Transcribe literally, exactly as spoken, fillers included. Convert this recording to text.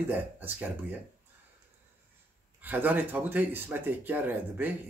De esker bûye. Xedanê tabûtê İsmetê Kere dibe.